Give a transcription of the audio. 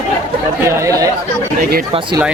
गर्दी आहे लय. इकडे गेट पासची लाईन.